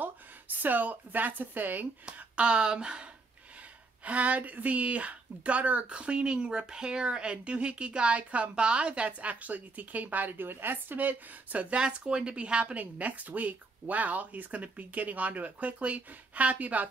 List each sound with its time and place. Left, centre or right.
0.0 s a woman's voice: right
2.0 s speech: right
11.7 s speech: right